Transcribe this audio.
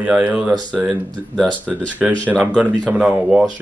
Yael, that's the description. I'm going to be coming out on Wall Street.